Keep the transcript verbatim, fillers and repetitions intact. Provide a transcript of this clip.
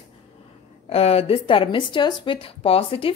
Uh, this thermistors with positive